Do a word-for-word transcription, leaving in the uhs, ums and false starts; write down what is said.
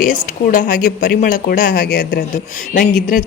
Taste ಕೂಡ ಹಾಗೆ, ಪರಿಮಳ ಕೂಡ ಹಾಗೆ ಅದರದ್ದು. ನಂಗೆ ಇದರ.